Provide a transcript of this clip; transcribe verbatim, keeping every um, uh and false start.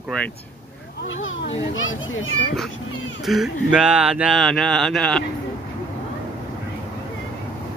Great. Nah, nah, nah, nah.